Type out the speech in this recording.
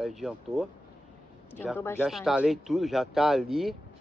Adiantou. Já instalei tudo, já tá ali.